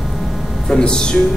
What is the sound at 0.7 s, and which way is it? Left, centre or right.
Speech, centre.